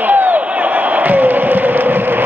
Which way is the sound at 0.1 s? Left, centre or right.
Right.